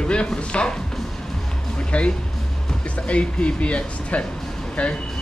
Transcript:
The rear for the sub, okay, it's the APBX 10, okay?